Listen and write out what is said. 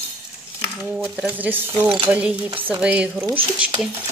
Вот, разрисовывали гипсовые игрушечки.